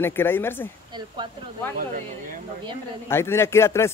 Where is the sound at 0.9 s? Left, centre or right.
Centre.